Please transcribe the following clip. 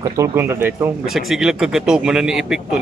Katulgon ra dito. Bisag sige lang kagatog mo na ni epekto.